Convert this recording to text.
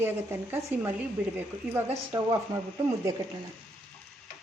ಆಗೋ ತನಕ ಸಿಮ್ಮಲ್ಲಿ ಬಿಡಬೇಕು. ಇವಾಗ ಸ್ಟವ್ ಆಫ್ ಮಾಡಿಬಿಟ್ಟು ಮುದ್ದೆ ಕಟ್ಟೋಣ.